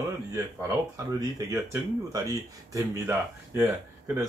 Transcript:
이제 바로 8월이 대결 정유달이 됩니다. 예, 그래서.